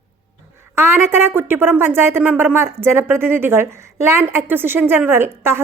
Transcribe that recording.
ആനക്കര, കുറ്റിപ്പുറം പഞ്ചായത്ത് മെമ്പർമാർ, ജനപ്രതിനിധികൾ, land acquisition general.